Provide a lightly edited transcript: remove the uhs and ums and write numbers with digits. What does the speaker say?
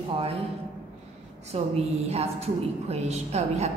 Point. So we have two equations. We have